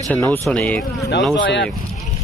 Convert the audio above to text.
છે 901, 901.